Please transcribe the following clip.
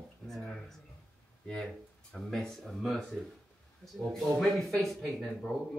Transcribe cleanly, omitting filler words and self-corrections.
Yeah, a mess, immersive. Or maybe face paint then, bro.